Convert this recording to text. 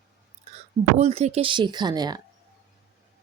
ভুল থেকে শিক্ষা নেয়া।